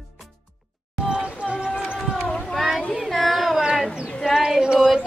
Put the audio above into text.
Banyina watutae.